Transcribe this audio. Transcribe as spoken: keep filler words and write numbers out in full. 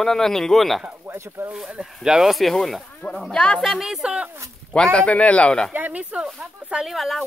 Una no es ninguna. Ya dos sí es una. Ya se me hizo. ¿Cuántas tenés, Laura? Ya se me hizo saliva al agua.